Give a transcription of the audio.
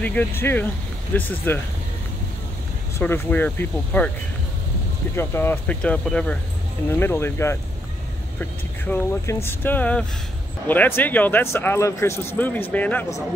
Pretty good too. This is the sort of where people park, get dropped off, picked up, whatever. In the middle, they've got pretty cool looking stuff. Well, that's it, y'all. That's the I Love Christmas Movies, man. That was a